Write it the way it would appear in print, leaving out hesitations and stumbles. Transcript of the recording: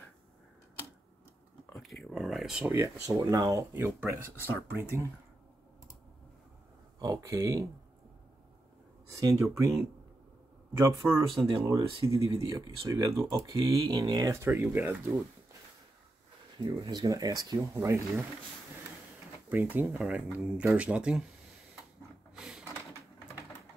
Okay, all right, so yeah, so now you press start printing. Okay, send your print job first and then load the CD DVD. Okay, so you gotta do okay, and after you gotta do, he's gonna ask you right here, printing. All right, there's nothing.